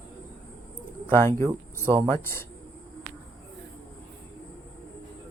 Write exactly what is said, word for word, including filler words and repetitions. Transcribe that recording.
Thank you so much.